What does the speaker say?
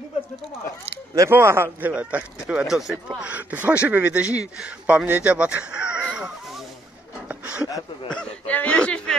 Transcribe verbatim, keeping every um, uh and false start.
Nepomáhá, tyhle, tak tyhle, to si po... Doufám, že mi vydrží paměť a bat... Já vím, že.